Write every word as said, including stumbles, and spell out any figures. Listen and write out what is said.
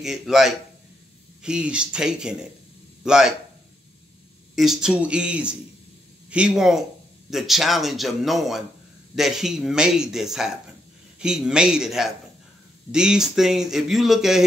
It like he's taking it. Like it's too easy. He want the challenge of knowing that he made this happen. He made it happen. These things, if you look at